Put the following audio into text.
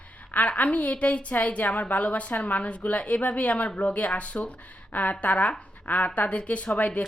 আর আমি এটাই চাই যে আমার ভালোবাসার মানুষগুলা এভাবেই আমার ব্লগে আসুক, তারা তাদেরকে সবাই।